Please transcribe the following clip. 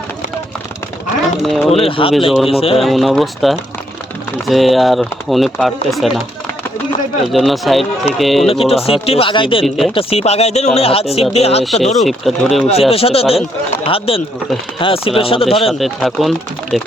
মানে উনি ডুবে যাওয়ার মতো এমন অবস্থা যে আর উনি পারতেছে না, এই জন্য সাইড থেকে বলা হচ্ছে সিপ আগাই দেন, একটা সিপ আগাই দেন, উনি হাত সিপ দিয়ে হাতটা ধরুক, সিপটা ধরে উঠে আসতে পারে। হাত দেন, হ্যাঁ সিপের সাথে ধরেন, সাথে থাকুন।